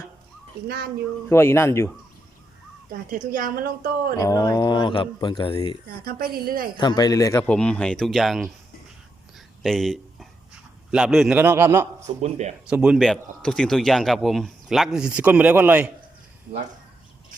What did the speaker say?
อีกนานอยู่ คือว่าอีกนานอยู่ จ้ะเททุกอย่างมันลงโต้ อ๋อ เรียบร้อยก่อน ครับเพิ่นก็สิ จ้ะทำไปเรื่อยๆค่ะ ทำไปเรื่อยๆครับผมให้ทุกอย่างได้ราบรื่นแล้วก็เนาะครับเนาะ สมบูรณ์แบบ สมบูรณ์แบบทุกสิ่งทุกอย่างครับผมรักสิก้นมาได้คนเลย รัก